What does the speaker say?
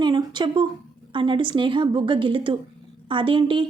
నేను చెప్పు అన్నాడు స్నేహ బుగ్గ గిల్లుతూ. అదేంటి?